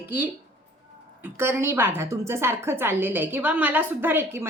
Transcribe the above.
की करणी बाधा तुमचं सारखं चाललेलं आहे किंवा मला सुद्धा रेकीमध्ये.